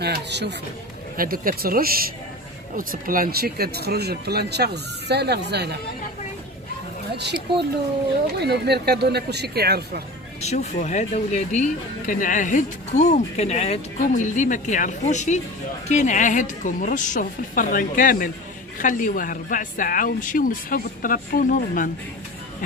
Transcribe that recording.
شوفوا هادو كترش وتبلانشي، كتخرج ال plancha غزاله غزاله. هادشي كله وينو ميركادونا كلشي كيعرفه. شوفوا هذا ولادي كنعاهدكم اللي ما كيعرفوش كنعاهدكم، رشوة في الفران كامل، خليوه ربع ساعة ومشيو مسحوا بال trapo normal.